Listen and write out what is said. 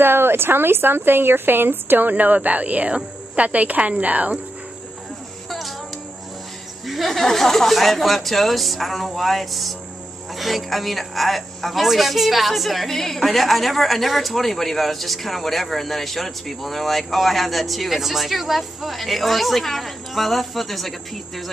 So tell me something your fans don't know about you that they can know. I have webbed toes. I don't know why it's. I think, I mean, I've always swims faster. I never told anybody about it. It was just kind of whatever, and then I showed it to people, and they're like, "Oh, I have that too." And I'm like, It's just your left foot. And it's like my left foot. There's like a piece. There's